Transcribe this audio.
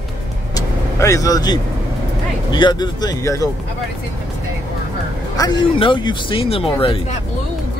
Hey, it's another Jeep. Hey. You got to do the thing. You got to go. I've already seen them today, or her. How do you know you've seen them already? It's that blue.